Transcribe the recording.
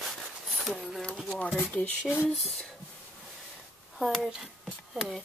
So they're water dishes. Hide. Hey.